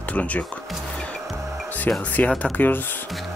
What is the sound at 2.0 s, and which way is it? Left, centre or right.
Speech, left.